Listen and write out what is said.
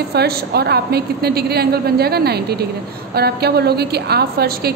फर्श और आप में कितने डिग्री एंगल बन जाएगा, 90 डिग्री। और आप क्या बोलोगे कि आप फर्श के।